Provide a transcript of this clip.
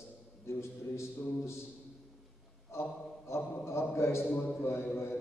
2-3 stundas apgaismot vai.